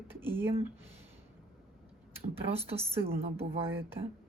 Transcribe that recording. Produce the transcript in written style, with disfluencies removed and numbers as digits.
І просто сил набуваєте.